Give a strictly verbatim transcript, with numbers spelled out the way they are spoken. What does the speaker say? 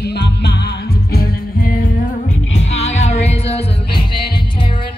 My mind's a burning hell. I got razors a ripping and tearing.